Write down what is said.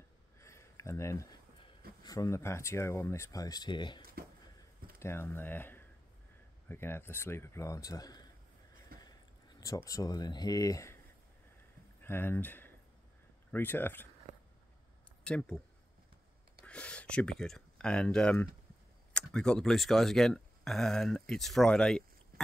And then from the patio on this post here down there, we're going to have the sleeper planter, topsoil in here, and returfed. Simple. Should be good. And we've got the blue skies again, and it's Friday.